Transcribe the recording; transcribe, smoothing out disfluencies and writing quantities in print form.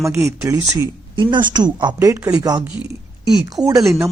ನಮಗೆ ತಿಳಿಸಿ. ಇನ್ನಷ್ಟು ಅಪ್ಡೇಟ್ಗಳಿಗಾಗಿ ಈ ಕೂಡಲೇ ನಮ್ಮ.